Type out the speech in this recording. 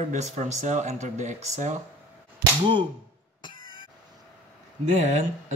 The sperm cell enter the egg cell. Boom! Then a